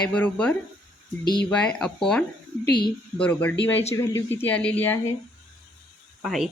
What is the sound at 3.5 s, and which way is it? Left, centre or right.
Speech, left.